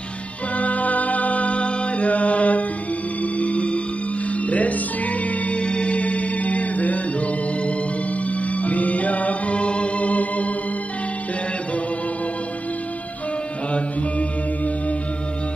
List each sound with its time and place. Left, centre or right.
0.6 s music: left
5.5 s music: left